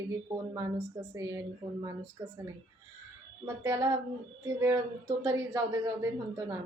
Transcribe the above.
की कोण माणूस कसं आहे आणि कोण माणूस कसं नाही. मग त्याला ती वेळ तो तरी जाऊ दे जाऊ दे म्हणतो ना.